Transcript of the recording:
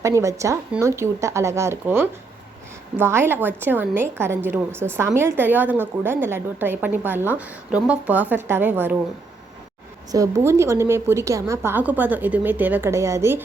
பண்ணி வச்சா இன்னும் க்யூட்டாக அழகாக இருக்கும். வாயில் வச்ச உடனே கரைஞ்சிரும். ஸோ சமையல் தெரியாதவங்க கூட இந்த லட்டு ட்ரை பண்ணி பாரலாம், ரொம்ப பர்ஃபெக்டாகவே வரும். ஸோ பூந்தி ஒன்றுமே பொரிக்காமல் பாகுபதம் எதுவுமே தேவை கிடையாது.